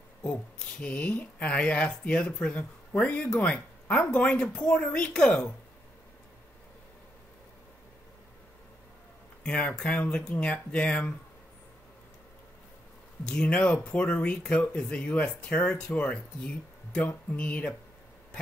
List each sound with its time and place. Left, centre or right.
0.2 s speech: centre
9.4 s speech: centre
13.2 s speech: centre